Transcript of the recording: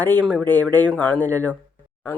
ആരെയും ഇവിടെ എവിടെയും കാണുന്നില്ലല്ലോ.